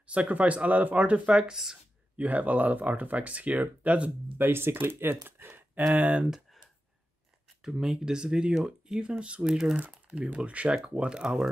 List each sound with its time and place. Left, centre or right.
0.0 s speech: right
2.1 s speech: right
4.4 s speech: right
5.9 s speech: right
6.3 s a sound: centre
7.8 s speech: centre